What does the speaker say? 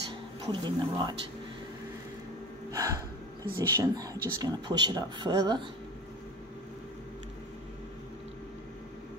Put it in the right position. I'm just going to push it up further.